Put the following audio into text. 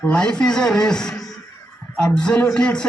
Life is a race. Absolutely, it's.